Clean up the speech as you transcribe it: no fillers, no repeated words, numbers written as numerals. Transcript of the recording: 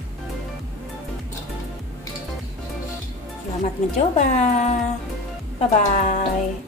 Selamat mencoba. Bye-bye.